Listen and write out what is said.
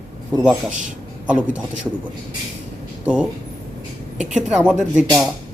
পূর্বাকাশ আলোকিত হতে শুরু করে। তো এক্ষেত্রে আমাদের যেটা